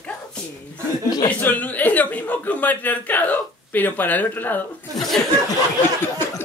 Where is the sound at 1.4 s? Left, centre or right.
Left.